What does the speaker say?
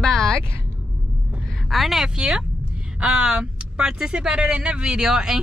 Back. Our nephew participated in the video and